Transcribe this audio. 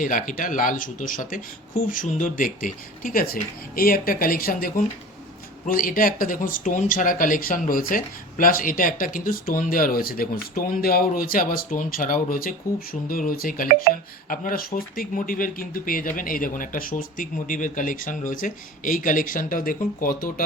এই রাখিটা লাল সুতোর সাথে খুব সুন্দর দেখতে, ঠিক আছে। এই একটা কালেকশান দেখুন, এটা একটা দেখুন স্টোন ছাড়া কালেকশান রয়েছে, প্লাস এটা একটা কিন্তু স্টোন দেওয়া রয়েছে। দেখুন স্টোন দেওয়াও রয়েছে, আবার স্টোন ছাড়াও রয়েছে। খুব সুন্দর রয়েছে এই কালেকশান। আপনারা স্বস্তিক মোটিভের কিন্তু পেয়ে যাবেন। এই দেখুন একটা স্বস্তিক মোটিভের কালেকশান রয়েছে। এই কালেকশানটাও দেখুন কতটা।